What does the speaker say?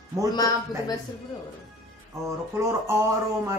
Molto Ma potrebbe essere pure oro. Oro, color oro.